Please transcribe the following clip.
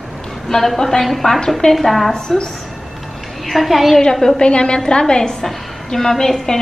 Manda cortar em 4 pedaços. Só que aí eu já vou pegar minha travessa de uma vez, que eu